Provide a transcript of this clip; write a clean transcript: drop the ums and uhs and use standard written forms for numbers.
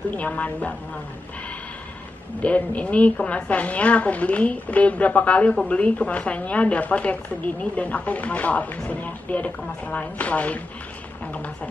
Itu nyaman banget. Dan ini kemasannya aku beli udah berapa kali aku beli, kemasannya dapat yang segini, dan aku nggak tahu apa misalnya dia ada kemasan lain selain yang kemasan.